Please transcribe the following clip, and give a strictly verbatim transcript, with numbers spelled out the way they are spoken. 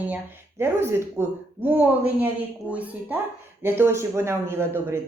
Для розвитку мовлення Вікусі, так? Для того, щоб вона вміла добре.